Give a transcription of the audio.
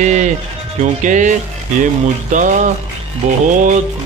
क्योंकि ये मुद्दा बहुत।